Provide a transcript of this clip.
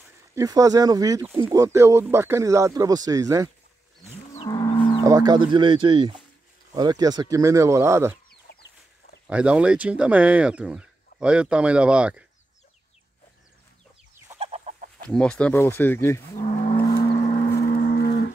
E fazendo vídeo com conteúdo bacanizado para vocês, né? A vacada de leite aí. Olha aqui, essa aqui meio nelorada. Vai dar um leitinho também, ó, turma. Olha o tamanho da vaca. Vou mostrando pra vocês aqui.